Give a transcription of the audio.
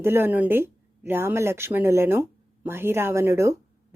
అందులో నుండి రామలక్ష్మణులను మహిరావణుడు.